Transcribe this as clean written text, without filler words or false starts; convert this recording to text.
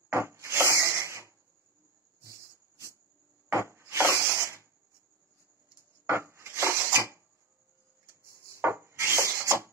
(no speech)